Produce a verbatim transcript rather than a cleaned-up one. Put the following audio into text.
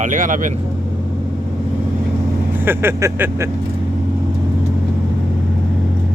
난리가 나변.